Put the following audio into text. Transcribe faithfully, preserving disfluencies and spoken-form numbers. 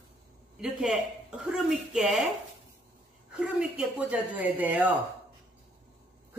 이렇게 흐름 있게 흐름 있게 꽂아줘야 돼요.